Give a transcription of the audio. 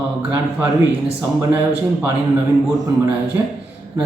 Grant ફાળવી અને સમ બનાવ્યો છે અને પાણીનો નવીન બોર પણ બનાવ્યો છે. અને